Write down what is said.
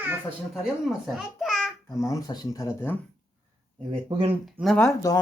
Ama saçını tarayalım mı sen? Tamam, saçını taradım. Evet, bugün ne var? Doğum